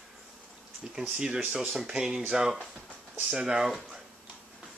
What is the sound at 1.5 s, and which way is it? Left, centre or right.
Speech, centre.